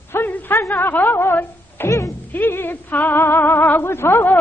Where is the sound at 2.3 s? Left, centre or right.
Left.